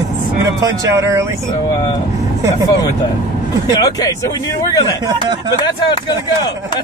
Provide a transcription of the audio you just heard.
I'm gonna punch out early. So, have fun with that. Yeah, okay, so we need to work on that. But that's how it's gonna go.